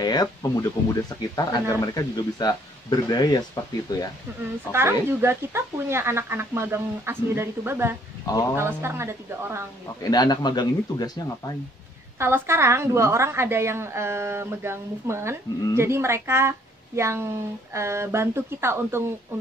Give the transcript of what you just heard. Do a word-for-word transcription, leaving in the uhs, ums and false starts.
Pemuda-pemuda sekitar Benar. Agar mereka juga bisa berdaya seperti itu ya. Mm-mm. Sekarang Oke. juga kita punya anak-anak magang asli Mm. dari Tubaba. Gitu. Oh. Kalau sekarang ada tiga orang. Gitu. Oke, nah anak magang ini tugasnya ngapain? Kalau sekarang dua Mm. orang ada yang uh, megang movement, Mm-mm. jadi mereka yang uh, bantu kita untuk.